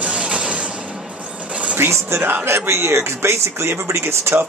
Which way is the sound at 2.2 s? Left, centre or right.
Right.